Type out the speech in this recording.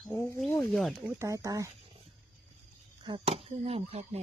โอ้ ยอด โอ้ ตาย ตาย คัก คืองามคักแน่